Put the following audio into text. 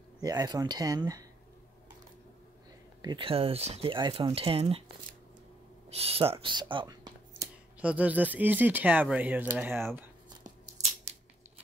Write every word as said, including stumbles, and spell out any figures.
The iPhone ten, because the iPhone ten sucks. Oh. So there's this easy tab right here that I have.